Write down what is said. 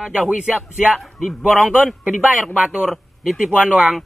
Jauhi sia sia diborongkeun teu dibayar ku batur, ditipuan doang.